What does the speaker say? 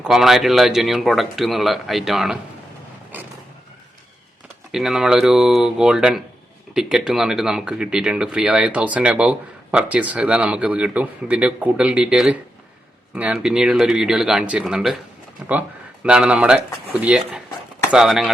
Common ആയിട്ടുള്ള genuine product എന്നുള്ള ഐറ്റമാണ്. പിന്നെ നമ്മളൊരു ഗോൾഡൻ ടിക്കറ്റ് എന്ന് പറഞ്ഞിട്ട് നമുക്ക് കിട്ടിയിട്ടുണ്ട് ഫ്രീ. അതായത് 1000 എബവ് പർച്ചേസ് ചെയ്താൽ നമുക്കിത് കിട്ടും. ഇതിന്റെ കൂടുതൽ ഡീറ്റെയിൽ ഞാൻ പിന്നീടുള്ളൊരു വീഡിയോയിൽ കാണിച്ചു തരുന്നുണ്ട്. അപ്പോൾ ഇതാണ് നമ്മുടെ പുതിയ സാധനങ്ങൾ.